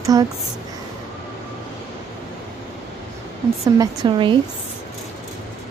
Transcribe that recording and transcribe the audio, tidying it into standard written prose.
Bugs and some metal wreaths.